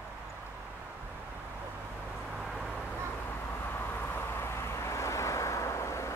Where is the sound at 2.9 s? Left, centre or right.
Left.